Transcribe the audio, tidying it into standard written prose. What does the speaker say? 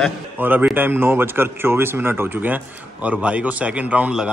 और अभी टाइम 9:24 हो चुके हैं और भाई को सेकंड राउंड लगा।